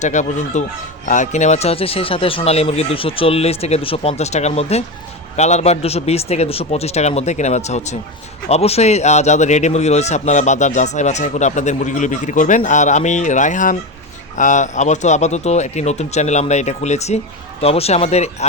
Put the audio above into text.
টাকা পর্যন্ত কেনা বেচা হচ্ছে। সেই সাথে সোনালী মুরগি 240 থেকে 250 টাকার মধ্যে, কালার বার্ড 220 থেকে 225 টাকার মধ্যে কেনা বেচা হচ্ছে। অবশ্যই যাদের রেডি মুরগি রয়েছে আপনারা বাজার যাচাই বাছাই করে আপনাদের মুরগিগুলো বিক্রি করবেন। আর আমি রায়হান, আপাতত একটি নতুন চ্যানেল আমরা এটা খুলেছি, তো অবশ্যই আমাদের।